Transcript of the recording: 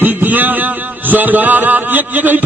विज्ञ सरकार एकै।